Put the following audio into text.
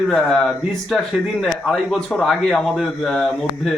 বীজটা সেদিন 2.5 বছর আগে আমাদের মধ্যে।